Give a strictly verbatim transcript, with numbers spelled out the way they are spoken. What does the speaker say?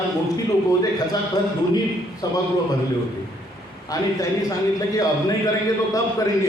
मोजकी लोक होते, खचाखच दोन्ही सभागृह भरले होते आणि त्यांनी सांगितलं की अब नहीं करेंगे तो कब करेंगे.